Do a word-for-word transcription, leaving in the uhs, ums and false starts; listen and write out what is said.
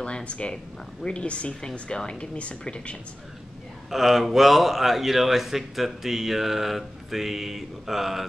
Landscape? Where do you see things going? Give me some predictions. Uh, well, uh, you know, I think that the uh, the uh,